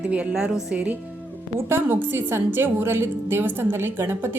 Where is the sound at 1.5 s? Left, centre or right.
Right.